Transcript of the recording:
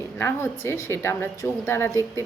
না হচ্ছে সেটা আমরা চোখ দ্বারা দেখতে।